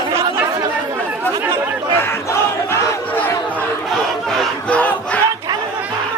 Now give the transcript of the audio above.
আয়োজিত।